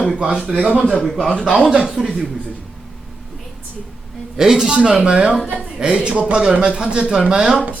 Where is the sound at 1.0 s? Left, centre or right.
Centre.